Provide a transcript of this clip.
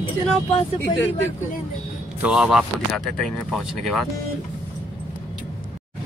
इतना पास से पहली बार प्लेन। तो अब आपको दिखाते हैं ट्रेन में पहुंचने के बाद।